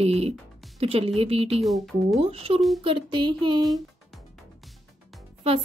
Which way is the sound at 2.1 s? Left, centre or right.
Centre.